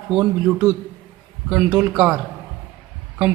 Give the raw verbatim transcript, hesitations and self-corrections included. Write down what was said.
Phone Bluetooth control car.